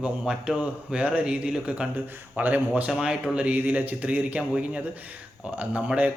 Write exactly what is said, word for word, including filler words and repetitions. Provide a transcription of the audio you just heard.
മറ്റോ വേറെ രീതിയിലൊക്കെ കണ്ട് വളരെ മോശമായിട്ടുള്ള രീതിയിൽ ചിത്രീകരിക്കാൻ പോയി കഴിഞ്ഞാൽ അത് നമ്മുടെ.